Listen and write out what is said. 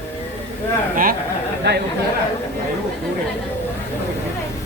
นะได้โอเคป่ะ ถ่ายรูปดูดิ